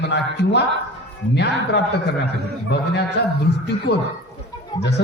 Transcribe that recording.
म्हणा किंवा ज्ञान प्राप्त करण्यासाठी बघण्याचा दृष्टिकोन जसं.